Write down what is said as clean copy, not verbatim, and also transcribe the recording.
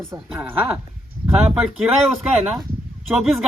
हाँ, पर किराया उसका है ना 24।